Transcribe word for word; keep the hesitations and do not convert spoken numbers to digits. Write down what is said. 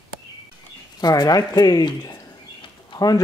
All right, I paid hundred.